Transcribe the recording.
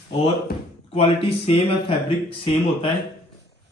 और quality same है, fabric same होता है।